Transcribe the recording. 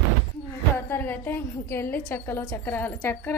త్వర త్వరగా అయితే ఇంకెళ్ళి చెక్కలు చక్రాలు చక్కెర.